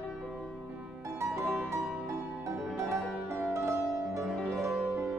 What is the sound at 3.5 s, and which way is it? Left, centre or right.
Music, right.